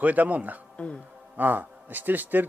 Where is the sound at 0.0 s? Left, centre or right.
Right.